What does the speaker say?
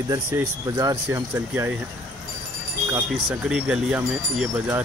इधर से इस बाज़ार से हम चल के आए हैं। काफ़ी संकड़ी गलियां में ये बाज़ार।